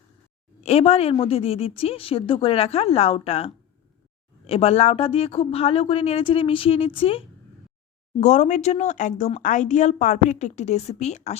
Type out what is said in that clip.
এবার এর মধ্যে দিয়ে দিচ্ছি সেদ্ধ করে রাখা লাউটা। এবার লাউটা দিয়ে খুব ভালো করে নেড়েচেড়ে মিশিয়ে নিচ্ছি। গরমের জন্য একদম আইডিয়াল পারফেক্ট একটি রেসিপি।